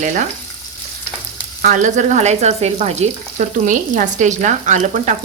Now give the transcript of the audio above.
आलं जर घालायचं असेल भाजीत तर तुम्ही ह्या स्टेजला आलं पण टाकू.